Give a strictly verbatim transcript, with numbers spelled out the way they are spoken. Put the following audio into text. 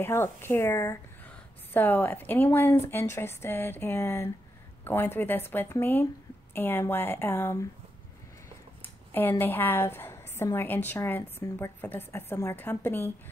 Healthcare. So if anyone's interested in going through this with me and what, um, and they have similar insurance and work for this a similar company,